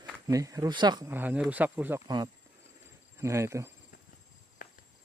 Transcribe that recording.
Nih rusak, lahannya rusak, rusak banget. Nah itu.